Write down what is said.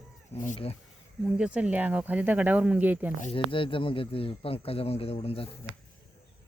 मग. मुंगे चालले अंगावर खाली, दगडावर मुंगी येते ना. ह्याच्या इथं मग ते पंखाच्या मुंग्या उडून जाते.